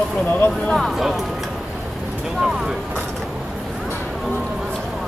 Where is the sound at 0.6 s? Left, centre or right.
Centre.